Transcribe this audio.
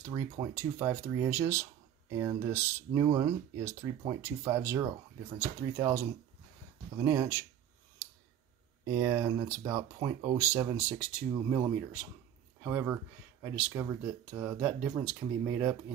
3.253 inches, and this new one is 3.250, difference of 3,000 of an inch, and it's about 0.0762 millimeters. However, I discovered that that difference can be made up.